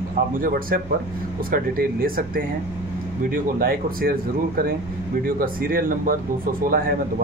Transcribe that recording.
आप मुझे व्हाट्सएप पर उसका डिटेल ले सकते हैं। वीडियो को लाइक और शेयर ज़रूर करें। वीडियो का सीरियल नंबर 216 है। मैं दोबारा।